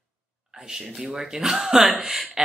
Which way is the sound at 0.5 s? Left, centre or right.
Centre.